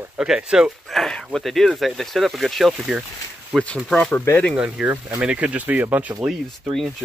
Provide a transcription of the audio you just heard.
Okay, so what they did is they set up a good shelter here with some proper bedding on here. I mean, it could just be a bunch of leaves, 3 inches.